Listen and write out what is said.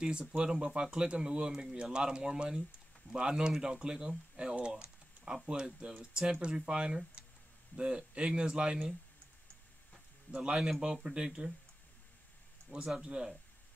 These to put them, but if I click them, it will make me a lot of more money. But I normally don't click them at all. I put the Tempest Refiner, the Ignis Lightning, the Lightning Bolt Predictor. What's after that?